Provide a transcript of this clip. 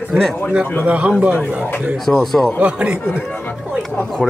ね。まだハンバーグがそうそう。これ。